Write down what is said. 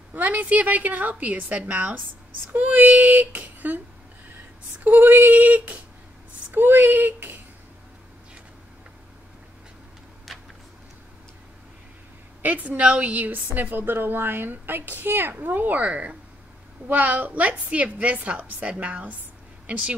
Let me see if I can help you, said Mouse. Squeak! Squeak! Squeak! It's no use, sniffled Little Lion. I can't roar. Well, let's see if this helps, said Mouse. And she